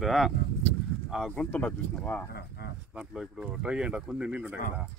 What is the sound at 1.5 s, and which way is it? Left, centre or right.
Speech, centre.